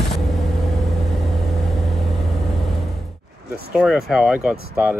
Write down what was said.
The story of how I got started.